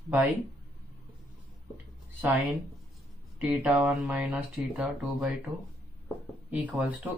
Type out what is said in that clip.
By sine theta 1 minus theta 2 by 2 equals to.